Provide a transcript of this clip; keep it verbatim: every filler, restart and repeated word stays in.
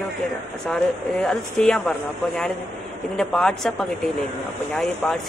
നോക്കിയത് സാറ് അത് ചെയ്യാൻ പറഞ്ഞു. അപ്പോൾ ഞാനിത് ഇതിന്റെ പാർട്സ് അപ്പം കിട്ടിയില്ലായിരുന്നു. അപ്പോൾ ഞാൻ ഈ പാർട്സ്.